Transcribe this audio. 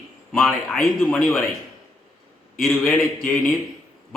மாலை 5 மணி வரை இருவேளை தேநீர்.